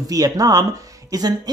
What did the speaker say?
Vietnam is an